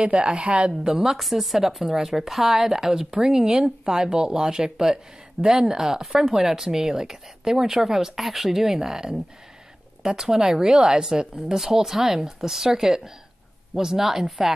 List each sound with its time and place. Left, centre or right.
0.0 s speech: right
0.9 s speech: centre
2.7 s speech: centre